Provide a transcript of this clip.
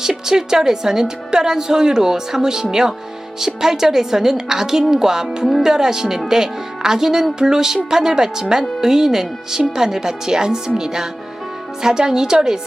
17절에서는 특별한 소유로 삼으시며 18절에서는 악인과 분별하시는데 악인은 불로 심판을 받지만 의인은 심판을 받지 않습니다. 4장 2절에서